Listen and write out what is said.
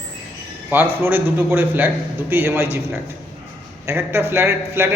পার ফ্লোরে দুটো করে ফ্ল্যাট, দুটি এমআইজি ফ্ল্যাট। এক একটা ফ্ল্যাটের।